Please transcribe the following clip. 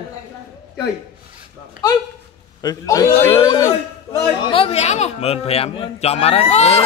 ចុយ អើយ 15,000 ចំបាត់ហើយ។